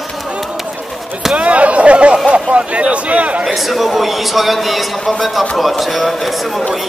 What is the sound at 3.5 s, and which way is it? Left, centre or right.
A man's voice, centre.